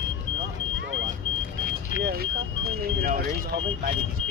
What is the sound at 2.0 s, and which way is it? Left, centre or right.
Vehicle, right.